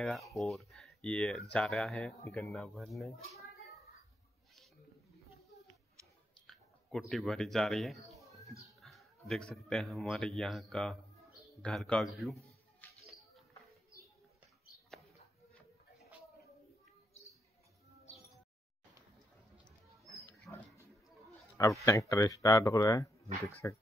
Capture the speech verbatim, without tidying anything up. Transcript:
और ये जा रहा है गन्ना भरने, कुट्टी भरी जा रही है। देख सकते हैं हमारे यहाँ का घर का व्यू। अब ट्रैक्टर स्टार्ट हो रहा है, देख सकते।